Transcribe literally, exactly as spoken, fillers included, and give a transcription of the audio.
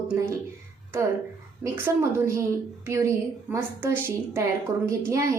नाही. तर मिक्सरमधून ही प्युरी मस्त अशी तयार करून घेतली आहे.